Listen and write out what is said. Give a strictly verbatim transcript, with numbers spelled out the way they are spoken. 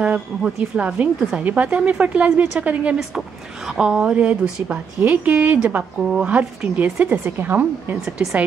होती है फ्लावरिंग, तो ज़ाहिर बात है हमें फर्टिलाइज भी अच्छा करेंगे हम इसको। और दूसरी बात ये कि जब आपको हर फिफ्टीन डेज़ से जैसे कि हम इंसेक्टिसाइड।